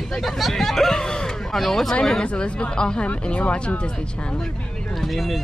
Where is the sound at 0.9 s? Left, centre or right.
Centre.